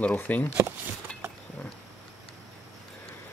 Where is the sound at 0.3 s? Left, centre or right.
Left.